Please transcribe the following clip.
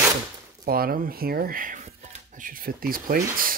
The bottom here, that should fit these plates.